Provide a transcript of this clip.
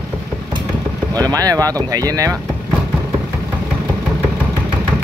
Gọi là máy này vào tổng thể cho anh em á.